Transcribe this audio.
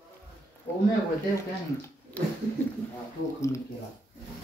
O mea koe te uke. A tu kumi kela.